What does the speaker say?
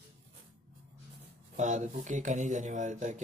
पादपों के खनिज अनिवार्यता।